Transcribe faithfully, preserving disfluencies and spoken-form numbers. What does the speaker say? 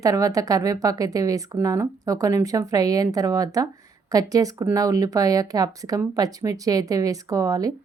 తర్వాత కరివేపాకు అయితే వేసుకున్నాను. ఒక నిమిషం ఫ్రై అయిన తర్వాత కట్ చేసుకున్న ఉల్లిపాయ, క్యాప్సికమ్, పచ్చిమిర్చి అయితే వేసుకోవాలి.